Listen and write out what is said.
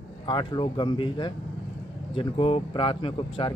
8 लोग गंभीर हैं, जिनको प्राथमिक उपचार।